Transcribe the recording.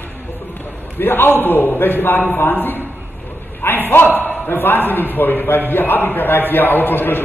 Mit dem Auto. Welchen Wagen fahren Sie? Ein Ford. Dann fahren Sie nicht heute, weil hier habe ich bereits Ihr Autoschlüssel.